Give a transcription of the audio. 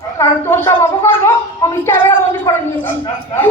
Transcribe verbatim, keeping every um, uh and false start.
কারণ তোর সব অপকর্ম আমি ক্যামেরা বন্দি করে নিয়েছি।